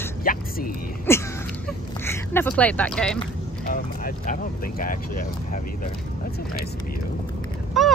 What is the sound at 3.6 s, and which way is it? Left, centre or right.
Speech, left.